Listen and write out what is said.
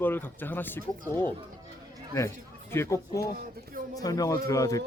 거를 각자 하나씩 꽂고, 네, 귀에 꽂고 설명을 들어야 될.